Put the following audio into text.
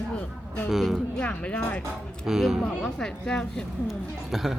เรากินทุกอย่างไม่ได้ ลืมบอกว่าใส่แก้ว take home.